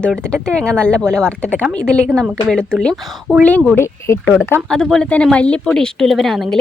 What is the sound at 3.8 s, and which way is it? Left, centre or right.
Speech, left.